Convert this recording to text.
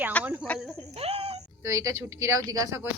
কেমন হলো? তো এটা ছুটকিরাও জিজ্ঞাসা করছে।